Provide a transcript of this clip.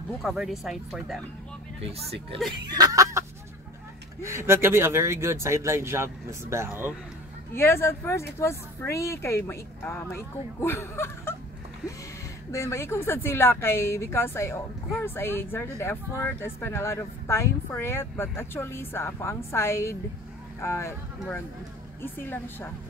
Book cover design for them. Basically. That can be a very good sideline job, Miss Belle. Yes, at first it was free kay maikog ko. Then maikog sad sila kay because I, of course, I exerted effort, I spent a lot of time for it, but actually sa ako ang side, murag easy lang siya.